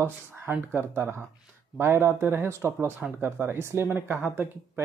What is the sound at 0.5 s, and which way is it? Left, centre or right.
Speech, right.